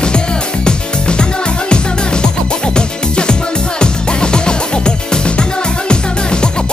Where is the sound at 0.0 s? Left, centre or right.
Left.